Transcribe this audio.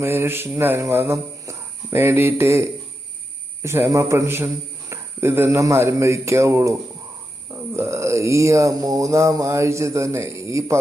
കമ്മീഷന്റെ അനുവാദം നേടിയിട്ടേ ക്ഷേമ പെൻഷൻ വിതരണം ആരംഭിക്കാവുള്ളൂ. ഈ മൂന്നാം ആഴ്ച തന്നെ ഈ.